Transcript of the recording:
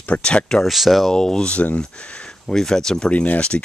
Protect ourselves, and we've had some pretty nasty